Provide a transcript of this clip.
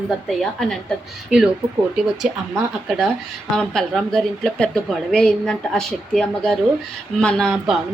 అత్తయ్య అని అంటారు. ఈ లోపు కోటి వచ్చి, అమ్మ అక్కడ బలరాం గారి ఇంట్లో పెద్ద గొడవే అయిందంట. ఆ శక్తి అమ్మగారు మన భాను.